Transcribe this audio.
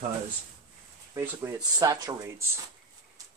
Because basically it saturates.